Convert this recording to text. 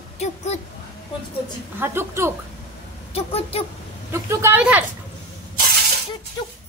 टुकुट। कुछ कुछ। हाँ, टुक टुक। टुक टुक। टुक टुक आओ इधर। टुक टुक।